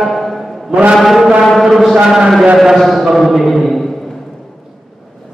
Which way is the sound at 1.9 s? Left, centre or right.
Centre.